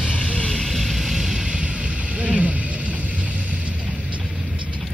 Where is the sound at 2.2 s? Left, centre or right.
Right.